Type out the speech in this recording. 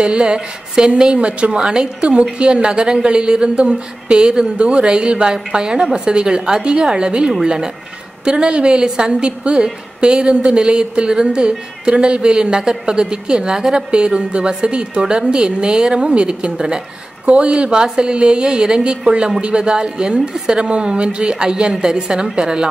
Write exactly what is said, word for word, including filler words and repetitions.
செல்ல சென்னை மற்றும் அனைத்து முக்கிய நகரங்களிலிருந்தும் பேருந்து, ரயில் பயண வசதிகள் அதிக அளவில் உள்ளன. திருநெல்வேலி சந்திப்பு பேருந்து நிலையத்திலிருந்து திருநெல்வேலி நகர் பகுதிக்கு நகர பேருந்து வசதி தொடர்ந்து எந்நேரமும் இருக்கின்றன. கோயில் வாசலிலேயே இறங்கிக் கொள்ள முடிவதால் எந்த சிரமமுமின்றி ஐயன் தரிசனம் பெறலாம்.